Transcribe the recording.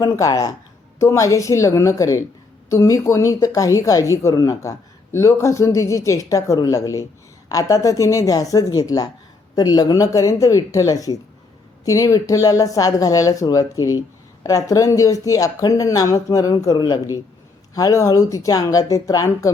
पण काळा. तो माझ्याशी लग्न करेल. तुम्ही कोणी तर काही काळजी करू नका. लोक हसून तिची चेष्टा करू लागले. आता तर तिने ध्यासच घेतला, तर लग्न करेन तर विठ्ठलाशीच. तिने विठ्ठलाला साद घालायला सुरुवात केली. रात्रंदिवस ती अखंड नामस्मरण करू लागली. हळूहळू तिच्या अंगातले त्राण कमी.